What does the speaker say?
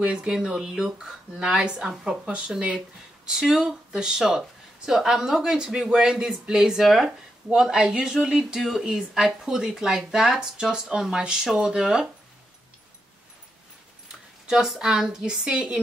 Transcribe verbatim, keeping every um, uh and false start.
It's going to look nice and proportionate to the shirt. So I'm not going to be wearing this blazer. What I usually do is I put it like that, just on my shoulder, just, and you see it.